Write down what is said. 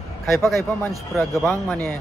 खायफा खायफा मानसिफ्रा गोबां माने।